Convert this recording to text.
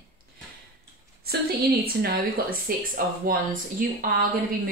Something you need to know, we've got the Six of Wands. You are going to be